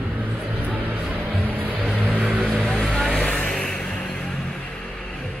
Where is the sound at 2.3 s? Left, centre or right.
Centre.